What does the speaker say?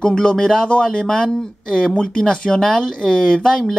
Conglomerado alemán multinacional Daimler.